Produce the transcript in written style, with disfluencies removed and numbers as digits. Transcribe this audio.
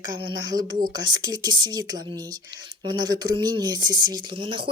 Яка вона глибока, скільки світла в ній. Вона випромінює це світло, вона